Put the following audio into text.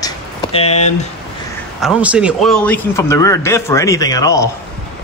And I don't see any oil leaking from the rear diff or anything at all.